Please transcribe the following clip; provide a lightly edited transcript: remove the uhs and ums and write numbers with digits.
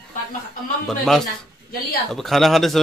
बदमाश। अब खाना खाते समय।